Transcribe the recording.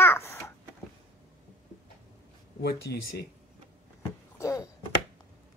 F. What do you see? D.